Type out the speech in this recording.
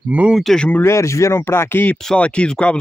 Muitas mulheres vieram para aqui, pessoal aqui do Cabo.